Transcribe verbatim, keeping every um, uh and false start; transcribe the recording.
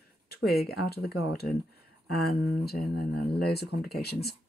twig out of the garden, and, and, and, and loads of complications.